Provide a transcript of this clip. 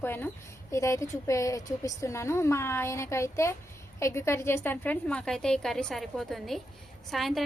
పోయాను. ఇదైతే చూపిస్తున్నాను. మా ఆయనకైతే ఎగ్ కర్రీ చేస్తాను ఫ్రెండ్స్. మాకైతే ఈ కర్రీ సరిపోతుంది. సాయంత్రం.